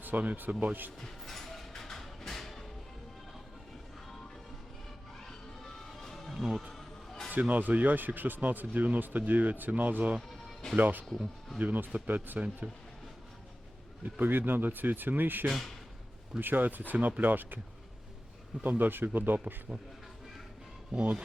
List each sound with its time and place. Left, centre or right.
0.0 s speech: right
0.9 s music: centre
5.6 s music: centre
6.3 s music: centre
6.6 s music: centre
7.3 s speech: right
14.0 s speech: right
18.8 s speech: right
20.9 s speech: right